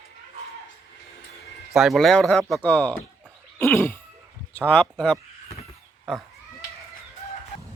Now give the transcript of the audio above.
ใส่หมดแล้วนะครับ แล้วก็ ชาร์ปนะครับ อ่ะ